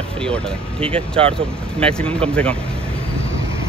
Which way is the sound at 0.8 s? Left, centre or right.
Centre.